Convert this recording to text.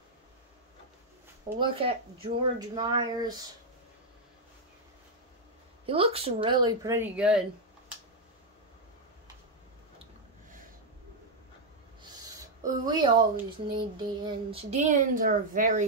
Look at George Myers. He looks really pretty good. We always need DNs. DNs are very,